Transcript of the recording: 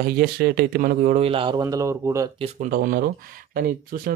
Highest rate అయితే మనకు 7,600 వరకు కూడా తీసుకుంటూ ఉన్నారు. కానీ చూసిన.